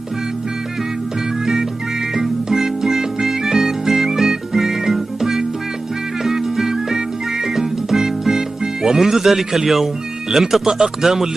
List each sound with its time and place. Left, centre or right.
1.4 s music: centre
10.3 s speech: centre